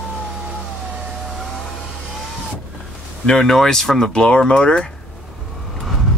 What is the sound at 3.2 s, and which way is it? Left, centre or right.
Speech, centre.